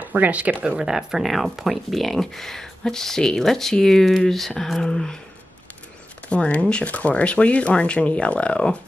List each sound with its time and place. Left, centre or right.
0.0 s speech: right
0.7 s speech: centre
6.2 s speech: left